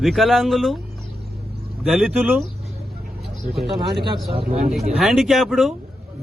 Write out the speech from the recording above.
వికలాంగులు, దళితులు, హ్యాండిక్యాప్డ్.